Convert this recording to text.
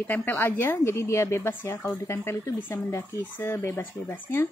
Ditempel aja, jadi dia bebas ya. Kalau ditempel itu bisa mendaki sebebas-bebasnya.